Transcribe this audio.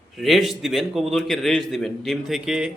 Rest দিবেন, কবুতরকে rest দিবেন। ডিম থেকে।